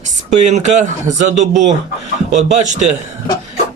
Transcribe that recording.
Спинка за добу. От бачите,